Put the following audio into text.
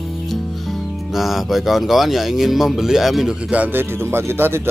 Nah, bagi kawan-kawan yang ingin membeli ayam Indo Gigante di tempat kita tidak